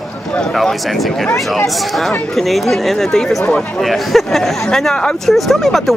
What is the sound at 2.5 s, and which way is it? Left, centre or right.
Speech, centre.